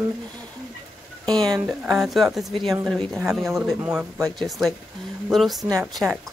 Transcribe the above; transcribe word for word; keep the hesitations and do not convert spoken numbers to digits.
And uh, throughout this video, I'm gonna be having a little bit more of like just like little Snapchat.